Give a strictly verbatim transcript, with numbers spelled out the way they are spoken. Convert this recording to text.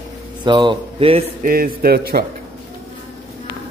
So this is the truck.